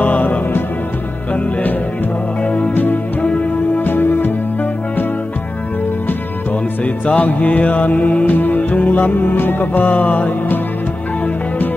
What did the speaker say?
Kan le don sei chang hian lunglam ka vai.